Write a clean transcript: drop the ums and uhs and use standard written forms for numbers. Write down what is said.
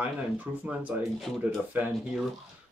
Minor improvements, I included a fan here.